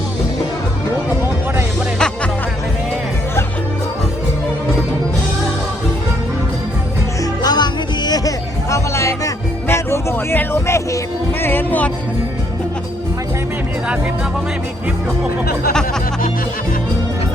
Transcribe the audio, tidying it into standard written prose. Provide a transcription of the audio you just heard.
หนูกับพ่อก็ได้รู้ดอกนางแม่ ระวังให้ดีทำอะไรแม่แม่ดูทุกคลิป แม่รู้แม่เห็น แม่เห็นหมด ไม่ใช่แม่มีตาทิพย์นะเพราะแม่มีคลิปอยู่